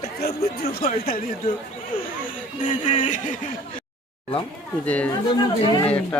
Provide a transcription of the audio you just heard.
সব কিছু পয়সা দিত দিদি। বললাম যে এখানে একটা।